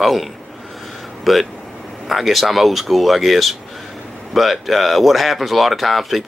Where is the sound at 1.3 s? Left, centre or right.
Centre.